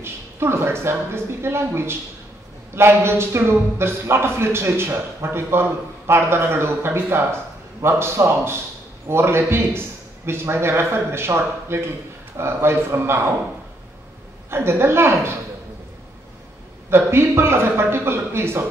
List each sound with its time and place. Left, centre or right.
0.0 s a man's voice: right
14.5 s a man's voice: right
16.9 s a man's voice: right